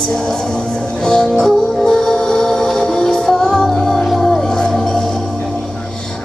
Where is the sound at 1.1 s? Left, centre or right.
Left; by 4.6 s centre.